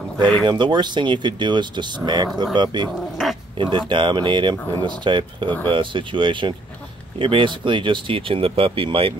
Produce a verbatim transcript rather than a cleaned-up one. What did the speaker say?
And petting him. The worst thing you could do is to smack the puppy and to dominate him in this type of uh, situation. You're basically just teaching the puppy might.